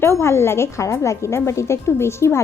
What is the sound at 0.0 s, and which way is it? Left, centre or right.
A woman's voice, left.